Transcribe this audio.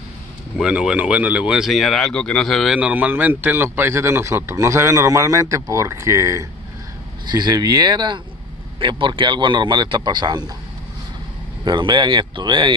Bueno, les voy a enseñar algo que no se ve normalmente en los países de nosotros. No se ve normalmente porque si se viera es porque algo anormal está pasando. Pero vean esto, vean.